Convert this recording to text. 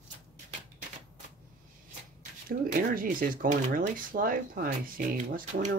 Ooh, energies is going really slow, Pisces. What's going on?